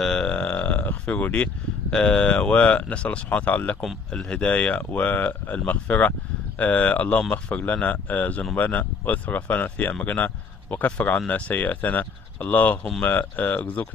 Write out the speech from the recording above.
اغفروا لي. ونسأل الله سبحانه وتعالى لكم الهداية والمغفرة. اللهم اغفر لنا ذنوبنا وإسرافنا في أمرنا وكفر عنا سيئاتنا. اللهم ارزقنا.